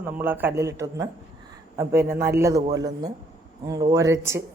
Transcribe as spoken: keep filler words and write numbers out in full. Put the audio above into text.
നമ്മൾ ആ കല്ലിലിട്ടൊന്ന് പിന്നെ നല്ലതുപോലൊന്ന് ഉരച്ച്.